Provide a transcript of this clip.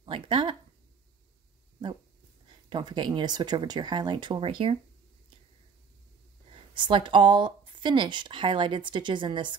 Like that. Nope. Don't forget you need to switch over to your highlight tool right here. Select all finished highlighted stitches in this